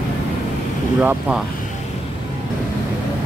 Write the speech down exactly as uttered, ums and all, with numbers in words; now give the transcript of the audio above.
Urapa.